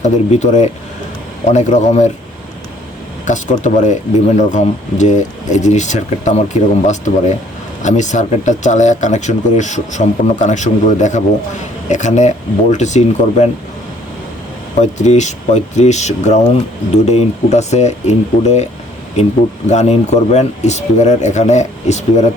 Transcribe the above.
আপনাদের ভিতরে অনেক রকমের কাজ করতে পারে, বিভিন্ন রকম যে এই জিনিস সার্কিটটা আমার কীরকম বাজতে পারে। আমি সার্কিটটা চালায়া কানেকশন করে সম্পূর্ণ কানেকশন করে দেখাবো। এখানে ভোল্টেজ ইন করবেন 35 35 গ্রাউন্ড, দুটো ইনপুট আছে, ইনপুটে ইনপুট গান ইন করবেন স্পিকারের, এখানে স্পিকারের।